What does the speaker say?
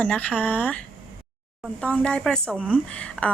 นะคะ ต้องได้ผสม